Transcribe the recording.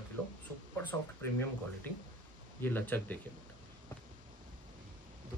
Kilo, super soft premium quality. ये लचक देखिए।